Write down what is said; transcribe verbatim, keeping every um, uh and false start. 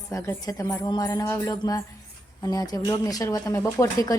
સ્વાગત છે તમારું અમારા નવા વ્લોગમાં. અને આજે વ્લોગની શરૂઆત અમે બપોરથી કરી.